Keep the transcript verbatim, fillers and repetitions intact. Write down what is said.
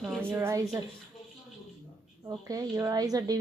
No, your eyes are okay. Your eyes are.